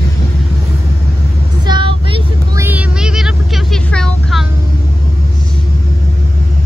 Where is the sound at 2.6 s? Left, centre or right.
Centre.